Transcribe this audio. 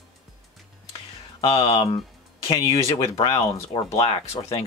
Can you use it with browns or blacks or things